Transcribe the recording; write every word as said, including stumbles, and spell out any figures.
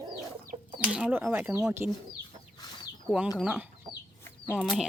อืมเอารถเอาไว้กับงัวกิน หวงของเนาะ งัวมาแห